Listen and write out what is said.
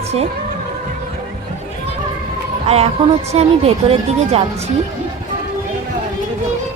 আর এখন হচ্ছে আমি ভেতরের দিকে যাচ্ছি।